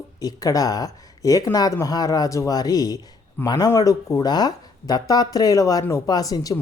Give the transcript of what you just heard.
ఇక్కడ ఏకనాథ్ మహారాజు వారి మనవడు కూడా దత్తాత్రేయుల వారిని ఉపాసించి.